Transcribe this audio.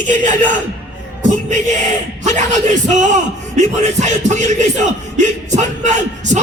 이기려면 국민이 하나가 돼서 이번에 자유통일을 위해서 1천만.